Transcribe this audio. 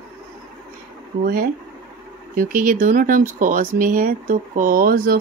वो है, क्योंकि ये दोनों टर्म्स कॉस में है तो कॉस ऑफ।